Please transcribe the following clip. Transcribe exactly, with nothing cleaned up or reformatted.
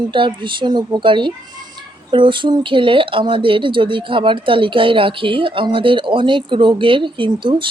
ভীষণ উপকারী। রসুন খেলে আমাদের যদি খাবার তালিকায় রাখি, আমাদের অনেক রোগের কিন্তু।